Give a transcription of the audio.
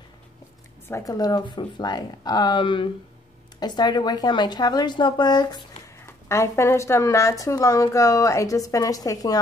It's like a little fruit fly. I started working on my traveler's notebooks. I finished them not too long ago. I just finished taking